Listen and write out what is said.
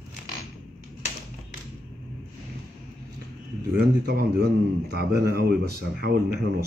الديوان دي طبعا ديوان تعبانة قوي، بس هنحاول ان إحنا نوصل.